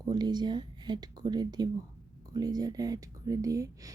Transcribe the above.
কলিজা অ্যাড করে দেব। কলিজাটা অ্যাড করে দিয়ে।